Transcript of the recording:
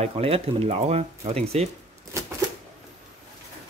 Còn lấy ít thì mình lỗ á, lỗ tiền ship.